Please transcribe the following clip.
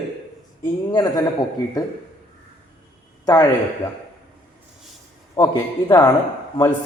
ഇങ്ങനെ തന്നെ പൊക്കിയിട്ട് താഴെ വെക്കുക. ഓക്കെ, ഇതാണ്.